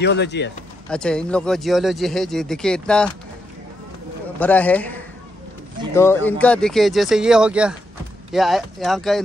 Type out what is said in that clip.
Geology है। अच्छा, इन लोगों का जियोलॉजी है जी। देखिए इतना बड़ा है। तो इनका देखिए जैसे ये हो गया, ये यहाँ का।